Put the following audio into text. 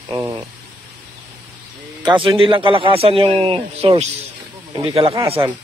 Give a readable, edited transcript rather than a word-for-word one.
Oh. Kaso hindi lang kalakasan yung source. Hindi kalakasan.